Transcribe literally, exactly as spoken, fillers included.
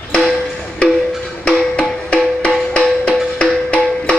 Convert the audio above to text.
(no speech)